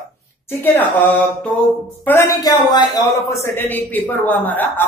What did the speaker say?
ठीक है ना। तो पता नहीं क्या हुआ, all of a sudden एक पेपर हुआ हमारा।